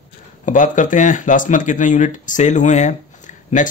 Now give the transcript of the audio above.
अब बात करते हैं लास्ट मंथ कितने यूनिट सेल हुए हैं। नेक्स्ट।